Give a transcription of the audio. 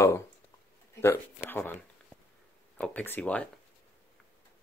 Oh, hold on. Oh, Pixie what?